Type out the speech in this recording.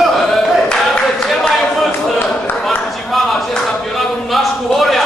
Urmează cel mai în vârstă participant la acest campionat, domnul Nașcu Horea.